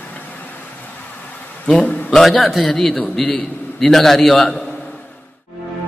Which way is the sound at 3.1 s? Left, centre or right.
Left.